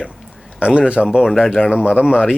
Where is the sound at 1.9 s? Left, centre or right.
Right.